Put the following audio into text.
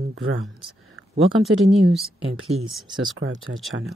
Grounds. Welcome to the news and please subscribe to our channel.